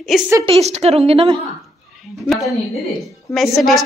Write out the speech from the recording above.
इससे टेस्ट करूंगी ना मैं इससे टेस्ट।